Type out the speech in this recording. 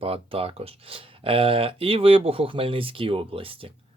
також. І вибух у Хмельницькій області.